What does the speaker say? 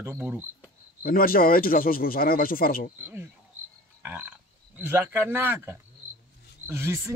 Toburuka. Vane vaticha vaitira zvazvo zvakanaka, vachitofara zvavo. Zvakanaka.